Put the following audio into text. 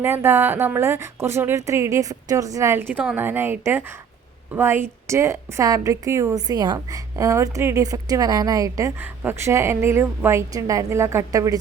പിന്നെ എന്താ, നമ്മൾ കുറച്ചും കൂടി ഒരു 3D effect originality തോന്നാനായിട്ട് white fabric use ചെയ്യാം, ഒരു 3D effect വരാനായിട്ട്. പക്ഷേ എന്റെ കയ്യിൽ വൈറ്റ് ഉണ്ടായിരുന്നില്ല, കട്ട പിടിച്ചു.